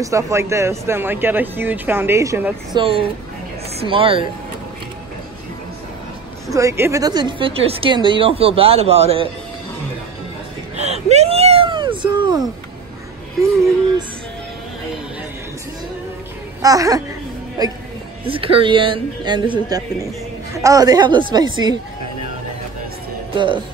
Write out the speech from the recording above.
Stuff like this, then like get a huge foundation. That's so smart. It's like if it doesn't fit your skin, then you don't feel bad about it. Minions! Oh, Minions! Like this is Korean and this is Japanese. Oh, they have the spicy. I know, they have those too. The.